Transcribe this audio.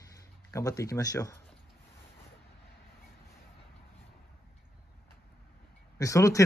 頑張っていきましょう。その手。